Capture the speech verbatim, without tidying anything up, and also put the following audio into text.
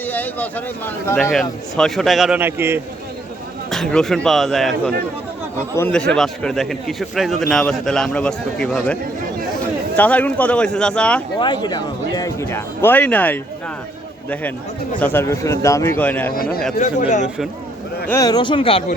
দেখেন ছয়শো টাকারও নাকি রসুন পাওয়া যায় এখন। কোন দেশে বাস করে দেখেন, কৃষকরাই যদি না বাঁচে তাহলে আমরা বাঁচবো কিভাবে? চাচা এখন কত কইছে চাচা? কই নাই। দেখেন চাচার রসুনের দামই কয় না এখনো, এত সুন্দর রসুন। রসুন কার?